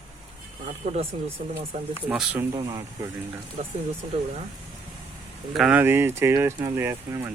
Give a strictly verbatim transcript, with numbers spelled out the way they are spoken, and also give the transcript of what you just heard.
నాటుకో dressing చూస్తుంటే మస్తు అనిపిస్తుంది. మస్తు ఉంటుంది నాటుకోడి ఇంకా. డ్రెస్సింగ్ చూస్తుంటే కూడా. కానీ అది చేయాల్సిన వాళ్ళు చేస్తేనే మంచిది.